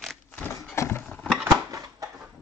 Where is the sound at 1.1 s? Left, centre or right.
Centre.